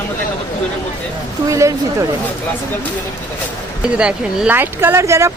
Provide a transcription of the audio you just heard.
টুইলের ভিতরে। এই যে দেখেন, লাইট কালার যারা।